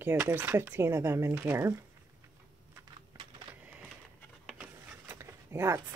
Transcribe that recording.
Cute. There's 15 of them in here. I got